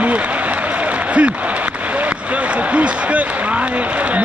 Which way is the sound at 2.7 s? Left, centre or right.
Right.